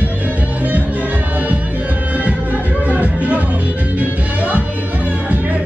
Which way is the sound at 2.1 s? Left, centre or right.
Right.